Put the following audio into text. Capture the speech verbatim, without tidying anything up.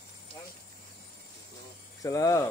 Salam.